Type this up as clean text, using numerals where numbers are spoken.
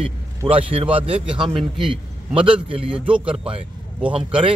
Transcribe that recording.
पूरा आशीर्वाद दें कि हम इनकी मदद के लिए जो कर पाए वो हम करें।